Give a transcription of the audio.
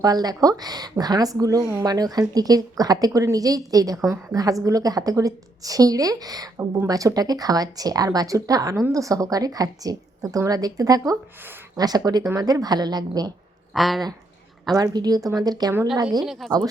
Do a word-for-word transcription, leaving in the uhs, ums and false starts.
গোপাল দেখো ঘাসগুলো মানে ওখান থেকে হাতে করে নিজেই, এই দেখো ঘাসগুলোকে হাতে করে ছিঁড়ে বাছুরটাকে খাওয়াচ্ছে, আর বাছুরটা আনন্দ সহকারে খাচ্ছে। তো তোমরা দেখতে থাকো, আশা করি তোমাদের ভালো লাগবে। আর আমার ভিডিও তোমাদের কেমন লাগে অবশ্যই।